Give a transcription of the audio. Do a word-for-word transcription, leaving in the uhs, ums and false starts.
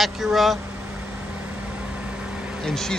Acura, and she's